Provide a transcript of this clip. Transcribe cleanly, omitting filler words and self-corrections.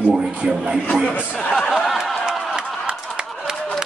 Warwick, you lightweights.